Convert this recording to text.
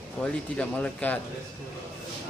Kuali tidak melekat.